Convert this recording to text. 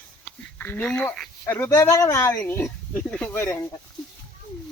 ನಿಮ್ಮ ಹೃದಯದಾಗ ನಾ ಅದೀನಿ, ಬರ್ರಿ ಹಂಗ.